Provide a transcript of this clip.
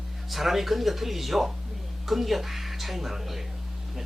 사람의 근기가 틀리죠? 근기가 다 차이 나는 거예요.